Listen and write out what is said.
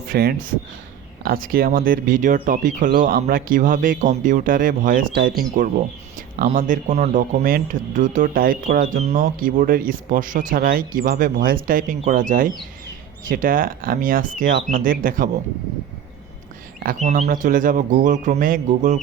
Friends, আজকে আমাদের ভিডিওর টপিক হলো আমরা কিভাবে কম্পিউটারে ভয়েস টাইপিং করব। আমাদের কোনো ডকুমেন্ট দ্রুত টাইপ করার জন্য কিবোর্ডের স্পর্শ ছাড়াই কিভাবে ভয়েস টাইপিং করা যায় সেটা আমি আজকে আপনাদের দেখাবো। এখন আমরা চলে যাব গুগল ক্রোমে। গুগল